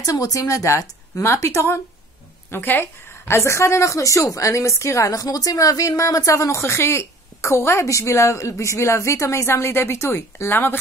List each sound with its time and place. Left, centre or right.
0.0 s a woman's voice: left
2.5 s a woman's voice: left